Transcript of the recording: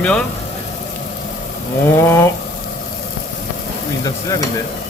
오, 좀 인상 쓰냐 근데?